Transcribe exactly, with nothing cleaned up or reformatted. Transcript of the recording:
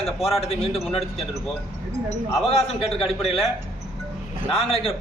அந்த போராட்டத்தை மீண்டும் முன்னெடுத்து சென்றிருப்போம். அவகாசம் கேட்டிருக்க அடிப்படையில் நாங்கள் எங்கள்.